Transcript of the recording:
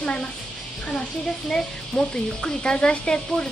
まいます。悲しいですね。もっとゆっくり滞在してプール。